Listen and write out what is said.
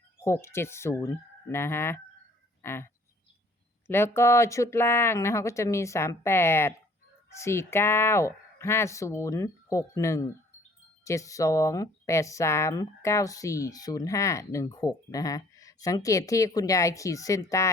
670 นะคะ อ่ะ แล้วก็ชุดล่างนะคะก็จะมี 38 49 50 61 72 83 94 05 16 นะคะ สังเกตที่คุณยายขีดเส้นใต้